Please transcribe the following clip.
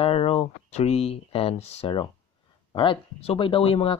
3, and 0. Alright, so by the way mga